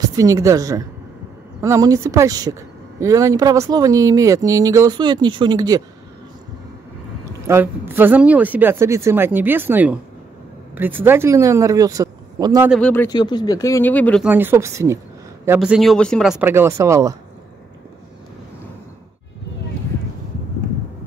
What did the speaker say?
Собственник даже. Она муниципальщик. И она ни права слова не имеет, не голосует ничего нигде. А возомнила себя царицей Мать Небесную. Председатель, наверное, нарвется. Вот надо выбрать ее, пусть бегает. Ее не выберут, она не собственник. Я бы за нее 8 раз проголосовала.